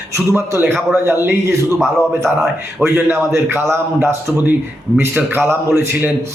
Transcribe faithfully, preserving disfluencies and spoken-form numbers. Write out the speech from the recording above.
শুধুমাত্র লেখাপড়া জানলেই যে শুধু ভালো হবে তা নয়। ওই জন্য আমাদের কালাম, রাষ্ট্রপতি মিস্টার কালাম বলেছিলেন।